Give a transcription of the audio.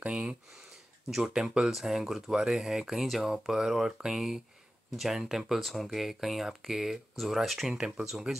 कई जो टेम्पल्स हैं, गुरुद्वारे हैं कई जगहों पर, और कई जैन टेम्पल्स होंगे, कहीं आपके ज़ोरास्ट्रियन टेम्पल्स होंगे।